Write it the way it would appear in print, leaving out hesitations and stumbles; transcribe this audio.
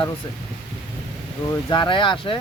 আছে। তো যারাই আসে।